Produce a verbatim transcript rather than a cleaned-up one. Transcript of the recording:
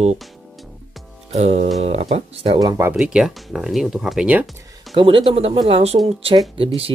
eh, apa? Setel ulang pabrik ya. Nah, ini untuk H P-nya. Kemudian teman-teman langsung cek di sini.